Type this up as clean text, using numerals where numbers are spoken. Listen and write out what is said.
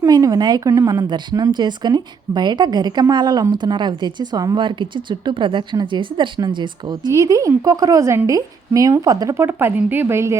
వినాయకుడిని మనం దర్శనం చేసుకుని బయట గరికమాలలు అమ్ముతున్నారు, అవి తెచ్చి స్వామివారికి ఇచ్చి చుట్టూ ప్రదక్షిణ చేసి దర్శనం చేసుకోవచ్చు. ఇది ఇంకొక రోజు అండి. మేము పొద్దుటపూట 10ంటికి బయలుదేరి.